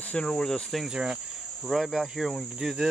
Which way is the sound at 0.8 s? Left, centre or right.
Right.